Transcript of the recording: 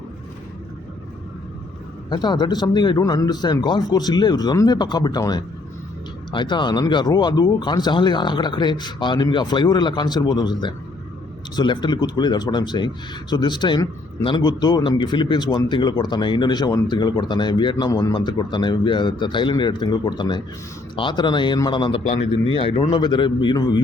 ಆಯಿತಾ? That is something I don't understand. Golf course ಇಲ್ಲೇ, runway ಪಕ್ಕ ಬಿಟ್ಟವನೇ, ಆಯಿತಾ? ನನಗೆ ಆ ರೋ ಅದು ಕಾಣಿಸಿ ಅಲ್ಲಿ ಆ ಕಡೆ ನಿಮಗೆ ಆ ಫ್ಲೈಓವರ್ ಎಲ್ಲ ಕಾಣಿಸಿರ್ಬೋದು ಅನಿಸುತ್ತೆ. ಸೊ ಲೆಫ್ಟಲ್ಲಿ ಕೂತ್ಕೊಳ್ಳಿ, that's what I'm saying. So this time ನನಗೆ ಗೊತ್ತು, ನಮಗೆ ಫಿಲಿಪೀನ್ಸ್ ಒಂದು ತಿಂಗಳು ಕೊಡ್ತಾನೆ, ಇಂಡೋನೇಷ್ಯಾ ಒಂದು ತಿಂಗಳು ಕೊಡ್ತಾನೆ, ವಿಯೆಟ್ನಾಮ್ ಒಂದು ಮಂತ್ ಕೊಡ್ತಾನೆ, ಥೈಲ್ಯಾಂಡ್ 2 ತಿಂಗಳು ಕೊಡ್ತಾನೆ. ಆ ಥರ ನಾನು ಏನು ಮಾಡೋಣ ಅಂತ ಪ್ಲಾನ್ ಇದ್ದೀನಿ. I don't know whether.